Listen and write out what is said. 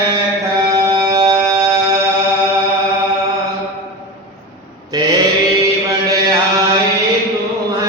تیری وڈیائی توں۔